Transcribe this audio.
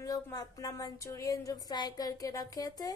हम लोग अपना मंचूरियन जो फ्राई करके रखे थे।